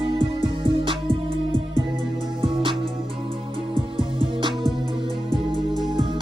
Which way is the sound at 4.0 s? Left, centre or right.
Centre.